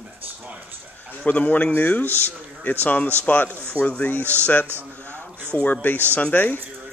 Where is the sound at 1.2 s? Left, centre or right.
Left.